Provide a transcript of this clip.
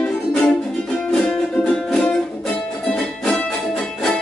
(no speech)